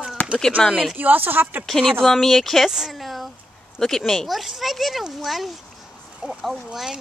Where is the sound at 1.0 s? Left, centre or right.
Right.